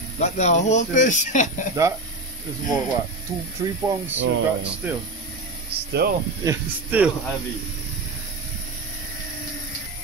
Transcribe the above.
That the whole fish. That is about what, 2-3 pounds. You got still. Still? Yeah, still. Heavy.